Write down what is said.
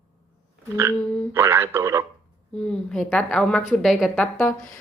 อืม บ่หลายตัวดอก ให้ตัดเอามักชุดใดก็ตัดต่อ